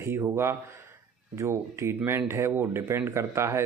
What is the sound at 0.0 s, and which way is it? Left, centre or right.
Speech, right.